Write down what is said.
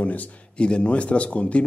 Y de nuestras continuas.